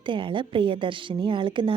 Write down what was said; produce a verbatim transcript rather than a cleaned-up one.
ആൾ പ്രിയദർശിനി. ആൾക്ക്.